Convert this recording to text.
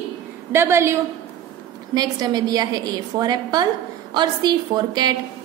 W. Next हमें दिया है A for Apple और C for cat.